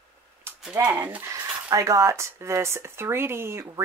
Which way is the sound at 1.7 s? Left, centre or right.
Right.